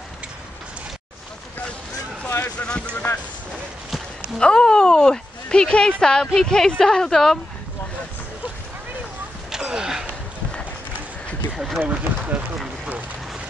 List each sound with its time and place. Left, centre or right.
2.2 s a sound: left
2.6 s speech: left
4.4 s speech: centre
9.5 s a sound: centre
11.5 s run: centre
11.9 s speech: right